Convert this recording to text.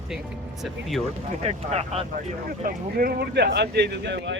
Think it's a pure. মুখের উপর দিয়ে হাত যাইতেছে ভাই।